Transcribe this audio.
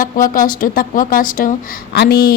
తక్కువ కాస్ట్ తక్కువ కాస్ట్ అని.